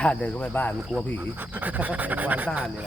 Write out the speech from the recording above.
เดินเข้าไปบ้านมันกลัวผี ไอ้ควานต้าเนี่ย